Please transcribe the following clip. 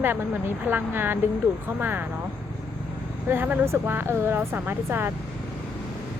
แบบมันเหมือนมีพลังงานดึงดูดเข้ามาเนาะ เลยทำให้รู้สึกว่าเออเราสามารถที่จะ